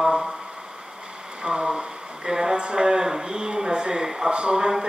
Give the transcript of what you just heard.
Generace lidí mezi absolventy.